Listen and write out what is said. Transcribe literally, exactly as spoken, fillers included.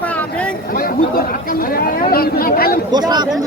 দশ টাকা।